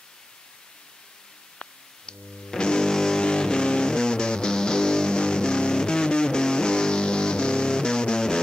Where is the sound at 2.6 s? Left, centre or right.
Left.